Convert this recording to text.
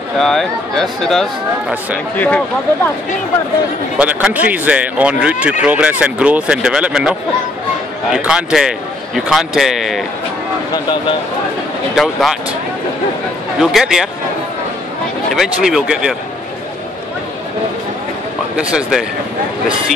Aye, yes, it does. That's Thank you. But the country is en route to progress and growth and development, no? Aye. You can't doubt that. Doubt that. We'll get there. Eventually we'll get there. But this is the sea.